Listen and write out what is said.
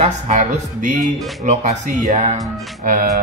Harus di lokasi yang